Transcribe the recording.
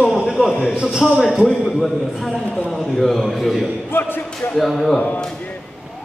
뜰 것 같아. 처음에 도입부 누가 들어? 사랑이 떠나가지고. 네, 한번 해봐.